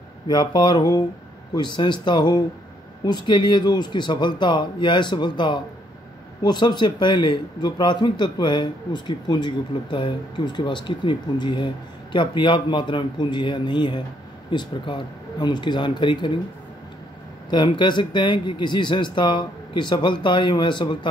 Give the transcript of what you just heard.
व्यापार हो, कोई संस्था हो, उसके लिए जो उसकी सफलता या असफलता, वो सबसे पहले जो प्राथमिक तत्व है उसकी पूंजी की उपलब्धता है कि उसके पास कितनी पूंजी है, क्या पर्याप्त मात्रा में पूंजी है या नहीं है। इस प्रकार हम उसकी जानकारी करेंगे। तो हम कह सकते हैं कि किसी संस्था की सफलता एवं असफलता।